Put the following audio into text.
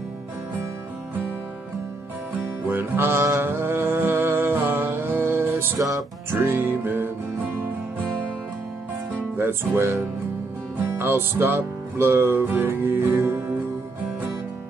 When I stop dreaming, that's when I'll stop loving you.